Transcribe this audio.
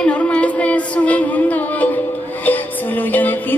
Normas de su mundo, solo yo decido.